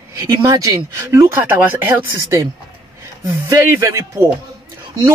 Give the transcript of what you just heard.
Imagine, look at our health system. Very, very poor. No.